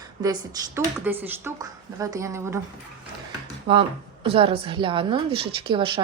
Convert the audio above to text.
10 штук, 10 штук. Давайте я не буду вам зараз гляну. Вішачки ваша.